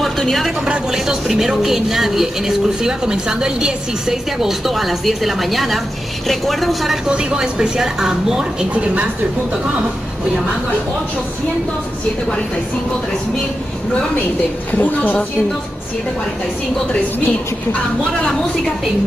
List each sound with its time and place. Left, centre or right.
0.0 s a sound: centre
0.7 s speech: centre
7.1 s speech: centre
14.8 s a woman's voice: left